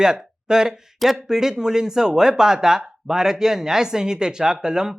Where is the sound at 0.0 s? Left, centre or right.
Centre.